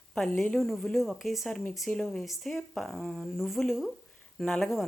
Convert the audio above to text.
పల్లీలు నువ్వులు ఒకేసారి మిక్సీలో వేస్తే నువ్వులు నలగవు.